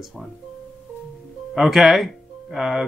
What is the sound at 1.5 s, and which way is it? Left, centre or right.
Speech, centre.